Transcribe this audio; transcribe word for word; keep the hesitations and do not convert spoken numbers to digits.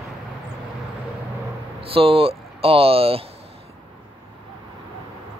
So, uh...